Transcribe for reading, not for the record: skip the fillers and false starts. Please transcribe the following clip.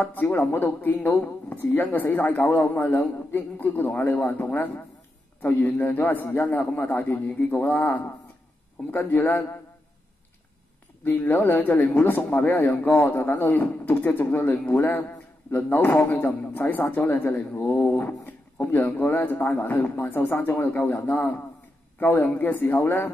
小林嗰度見到慈恩嘅死晒狗啦，咁啊兩英官同阿李環同咧就原諒咗阿慈恩啦，咁啊大團圓結局啦。咁跟住咧，連兩隻靈狐都送埋俾阿楊過，就等佢逐隻逐隻靈狐咧輪流放棄，就唔使殺咗兩隻靈狐。咁楊過咧就帶埋去萬壽山莊嗰度救人啦。救人嘅時候咧。